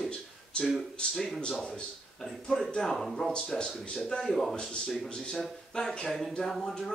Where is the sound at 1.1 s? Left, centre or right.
Centre.